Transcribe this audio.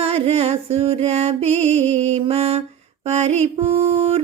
సురభీమ పరిపూర్ణ.